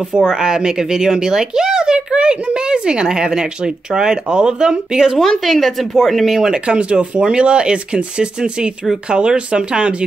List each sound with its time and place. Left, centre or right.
0.1 s speech: centre
5.4 s speech: centre
6.5 s speech: right